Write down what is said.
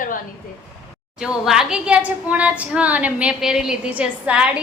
કરવાની છે. જો વાગી ગયા છે 5:45 અને મેં પહેરી લીધી છે સાડી.